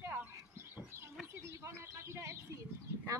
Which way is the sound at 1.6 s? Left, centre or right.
Right.